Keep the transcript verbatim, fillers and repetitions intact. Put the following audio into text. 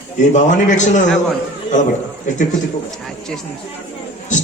ఈ భవానీ భిక్షలు అలా పట్టు. తిప్పు తిప్పు. చేసింది.